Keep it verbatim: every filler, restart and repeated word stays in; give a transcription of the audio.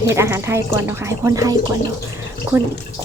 เฮ็ดอาหารไทยก่อนเนาะค่ะให้คนไทยก่อนเนาะคน